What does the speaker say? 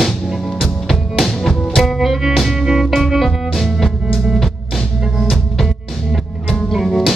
(no speech)